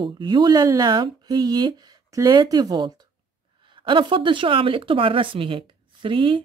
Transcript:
ال U لل lamp هي 3 فولت. أنا بفضل شو أعمل؟ اكتب على الرسمة هيك 3.